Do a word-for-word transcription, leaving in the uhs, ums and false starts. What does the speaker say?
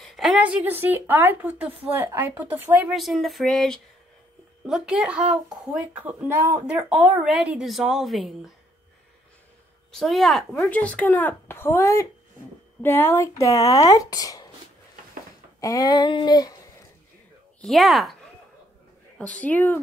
And as you can see, I put the fl- I put the flavors in the fridge. Look at how quick now they're already dissolving. So yeah, we're just gonna put that like that. And yeah, I'll see you.